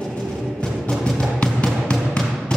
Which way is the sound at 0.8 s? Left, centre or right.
Centre.